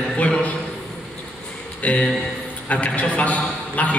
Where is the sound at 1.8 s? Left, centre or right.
Left.